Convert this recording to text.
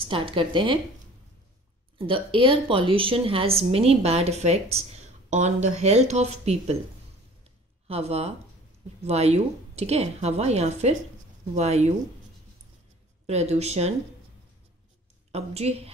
Start करते हैं। The air pollution has many bad effects on the health of people. हवा, वायु, ठीक है, हवा या फिर वायु प्रदूषण। अब जी।